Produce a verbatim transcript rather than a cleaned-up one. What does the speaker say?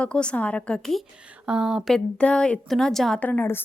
సారక్కకి పెద్ద ఎత్తున జాతర నడుస్తుంది.